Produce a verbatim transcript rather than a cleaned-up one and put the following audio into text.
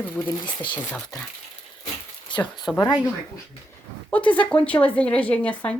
Будемо їсти ще завтра. Все, собираю. От і закончилось день рождения, Сань.